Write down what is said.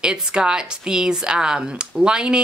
It's got these linings.